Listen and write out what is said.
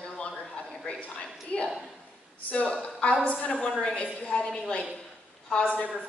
No longer having a great time. Yeah. So I was kind of wondering if you had any like positive